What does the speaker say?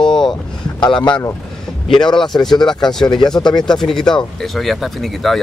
A la mano. Viene ahora la selección de las canciones, ¿ya eso también está finiquitado? Eso ya está finiquitado.